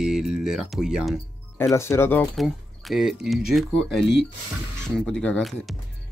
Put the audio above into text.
Le raccogliamo. È la sera dopo e il geco è lì, ci sono un po' di cagate.